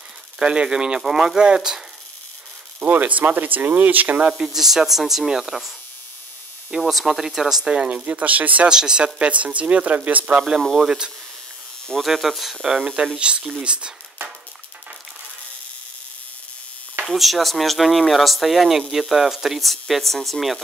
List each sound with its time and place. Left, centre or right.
0.4 s speech: right
2.8 s speech: right
4.3 s speech: centre
6.7 s speech: right
7.1 s speech: centre
7.6 s speech: right
7.9 s speech: right
8.6 s speech: right
9.0 s speech: right
10.6 s speech: centre
12.0 s speech: centre
13.2 s speech: right
17.1 s speech: centre
19.6 s speech: centre